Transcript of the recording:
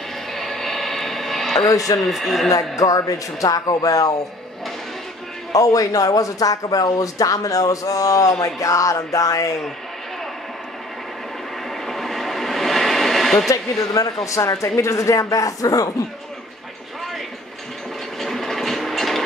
I really shouldn't have eaten that garbage from Taco Bell. Oh wait, no, it wasn't Taco Bell, it was Domino's. Oh my god, I'm dying. Don't take me to the medical center, take me to the damn bathroom.